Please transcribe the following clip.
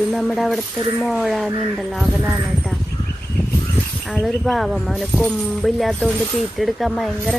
നമ്മുടെ അവിടുത്തെ ഒരു മോഴാനുണ്ടല്ലോ, അവനാണ് കേട്ടോ. ആളൊരു പാവം. അവന് കൊമ്പില്ലാത്തതുകൊണ്ട് തീറ്റെടുക്കാൻ ഭയങ്കര